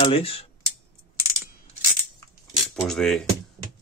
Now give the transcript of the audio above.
Después de